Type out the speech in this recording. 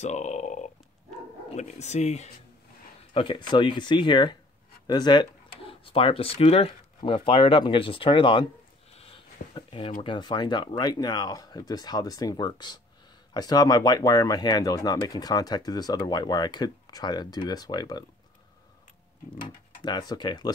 So let me see. Okay, so you can see here, this is it. Let's fire up the scooter. I'm gonna fire it up. I'm gonna just turn it on. And we're gonna find out right now if this how this thing works. I still have my white wire in my hand though. It's not making contact to this other white wire. I could try to do this way, but that's okay.